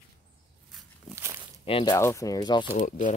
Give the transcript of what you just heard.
And the elephant ears also look good.